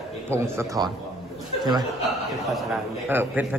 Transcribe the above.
พงศธรใช่ไหม เพชรพัชรา เออเพชร